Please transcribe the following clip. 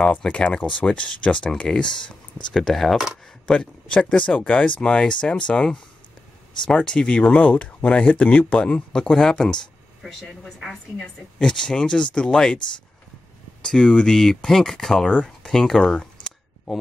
Off mechanical switch just in case. It's good to have. But check this out, guys. My Samsung Smart TV remote, when I hit the mute button, look what happens. Was asking us if it changes the lights to the pink color, pink or